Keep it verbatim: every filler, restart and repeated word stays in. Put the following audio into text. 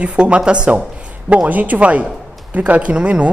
De formatação. Bom, a gente vai clicar aqui no menu.